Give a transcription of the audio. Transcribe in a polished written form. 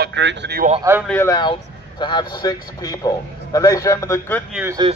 Groups, and you are only allowed to have 6 people. Now, ladies and gentlemen, the good news is